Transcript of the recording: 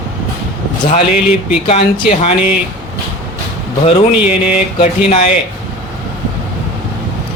झालेली पिकांची हानी भरून येणे कठीण आहे.